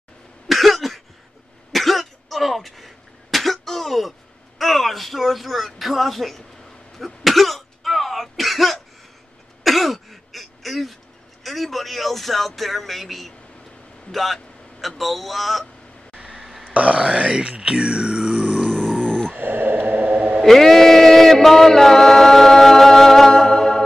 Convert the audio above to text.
Oh, sore throat, coughing. Is anybody else out there maybe got Ebola? I do. Ebola.